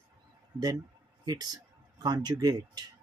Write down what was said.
then its conjugate.